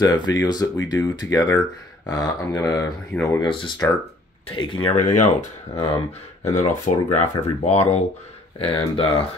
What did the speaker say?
Videos that we do together, I'm gonna, you know, we're gonna just start taking everything out, and then I'll photograph every bottle and